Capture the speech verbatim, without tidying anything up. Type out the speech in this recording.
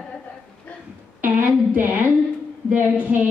And then there came.